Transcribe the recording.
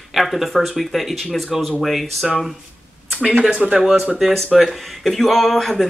After the first week, that itchiness goes away. So maybe that's what that was with this. But if you all have been